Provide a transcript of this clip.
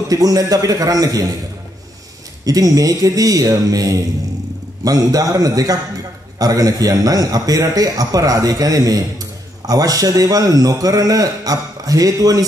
තිබුණ නැද්ද අපිට කරන්න කියන එක. ඉතින් මේකෙදි මේ මං උදාහරණ දෙකක් අරගෙන කියන්නම්. අපේ රටේ අපරාධ, ඒ කියන්නේ මේ අවශ්‍ය දේවල් නොකරන හේතුව.